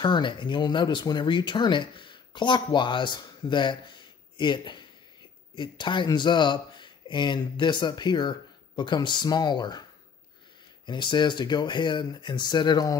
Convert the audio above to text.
Turn it, and you'll notice whenever you turn it clockwise that it tightens up and this up here becomes smaller. And it says to go ahead and set it on.